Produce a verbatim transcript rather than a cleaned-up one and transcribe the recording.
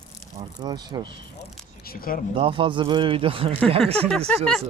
Arkadaşlar Çıkar mı? Daha fazla böyle videoların gelmesini istiyorsanız.